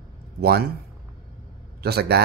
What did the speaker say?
1, just like that.